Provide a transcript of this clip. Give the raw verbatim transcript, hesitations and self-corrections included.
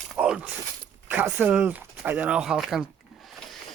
Old castle. I don't know how can.